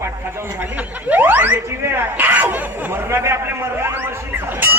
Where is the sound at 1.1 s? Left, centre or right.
Right.